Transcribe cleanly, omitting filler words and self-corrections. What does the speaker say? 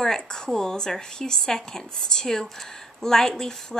It cools, or a few seconds, to lightly